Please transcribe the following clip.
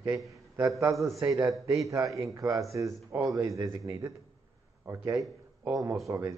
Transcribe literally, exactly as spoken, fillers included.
Okay, that doesn't say that data in class is always designated. Okay, almost always.